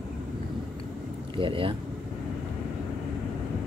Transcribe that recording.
Lihat ya.